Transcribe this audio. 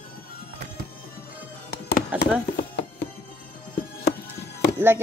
Apa?